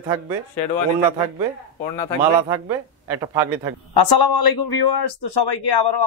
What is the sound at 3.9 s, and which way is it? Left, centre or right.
A man's voice, left.